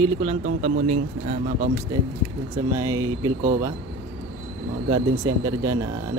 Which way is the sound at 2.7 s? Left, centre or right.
Centre.